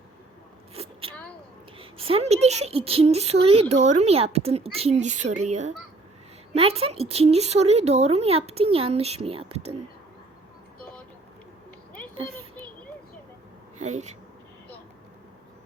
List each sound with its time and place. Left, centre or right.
0.7 s a sound: right
1.8 s speech: right
13.7 s speech: right